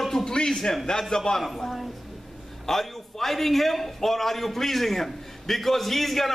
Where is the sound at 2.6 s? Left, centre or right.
Centre.